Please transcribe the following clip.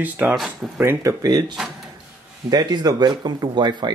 Starts to print a page. That is the welcome to Wi-Fi.